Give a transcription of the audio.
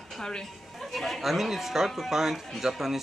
Curry. I mean, it's hard to find Japanese.